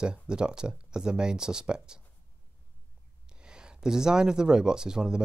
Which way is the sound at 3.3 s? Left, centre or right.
Centre.